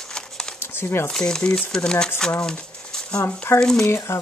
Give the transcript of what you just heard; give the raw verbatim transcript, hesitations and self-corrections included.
Excuse me, I'll save these for the next round. Um, pardon me. Uh,